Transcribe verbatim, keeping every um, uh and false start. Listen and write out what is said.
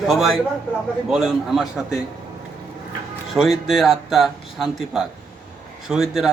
সবাই বলুন আমার সাথে, শহীদদের আত্মা শান্তি পাক, শহীদদের।